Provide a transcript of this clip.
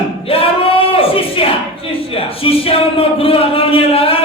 ಯಾರು? ಶಿಷ್ಯ. ಶಿಷ್ಯ. ಶಿಷ್ಯ ಒಬ್ಬ ಗುರು ಆಗವನಿಯಲ್ಲ.